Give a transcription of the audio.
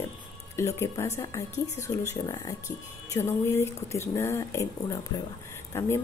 Lo que pasa aquí se soluciona aquí. Yo no voy a discutir nada en una prueba. También.